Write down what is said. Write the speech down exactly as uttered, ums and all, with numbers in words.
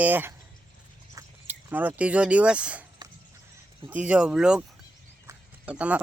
મારો ત્રીજો દિવસ, ત્રીજો બ્લોગ. તો તમારો.